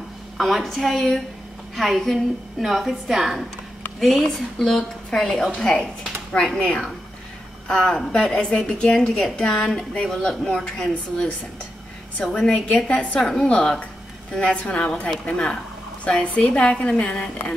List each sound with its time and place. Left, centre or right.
0.4 s a woman's voice: centre
7.7 s a woman's voice: centre
12.8 s a woman's voice: left
13.2 s a woman's voice: centre